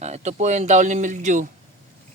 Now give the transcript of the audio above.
Ito po yung Downy Mildew.